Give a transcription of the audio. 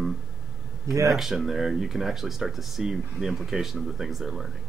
connection there, you can actually start to see the implication of the things they're learning.